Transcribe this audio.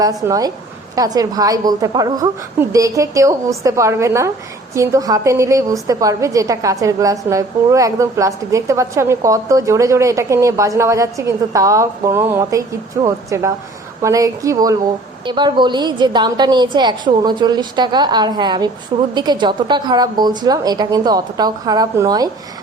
Glass নয়, কাচের ভাই বলতে পারো। দেখে কেউ বুঝতে পারবে না, কিন্তু হাতে নিলেই বুঝতে পারবে যে এটা কাচের গ্লাস নয়, পুরো একদম প্লাস্টিক। দেখতে পাচ্ছ আমি কত জোরে জোরে এটাকে নিয়ে বাজনা বাজাচ্ছি, কিন্তু তাও কোনো মতেই কিচ্ছু হচ্ছে না, মানে কি বলবো। এবার বলি যে দামটা নিয়েছে 139 টাকা। আর হ্যাঁ, আমি শুরুর দিকে যতটা খারাপ বলছিলাম এটা কিন্তু অতটাও খারাপ নয়।